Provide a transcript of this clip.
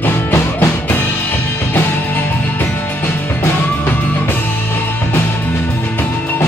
(no speech)